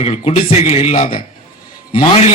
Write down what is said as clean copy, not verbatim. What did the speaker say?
குடிசைகள் இல்லாத மாநில.